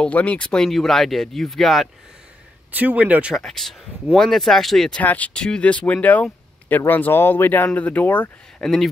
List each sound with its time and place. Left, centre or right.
0.0 s speech: left
0.7 s speech: centre
2.7 s speech: right
3.3 s speech: centre
4.9 s speech: left
5.3 s speech: centre
8.5 s speech: centre